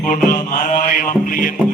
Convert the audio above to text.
കൊണ്ട് നാരായണപ്രിയൻ.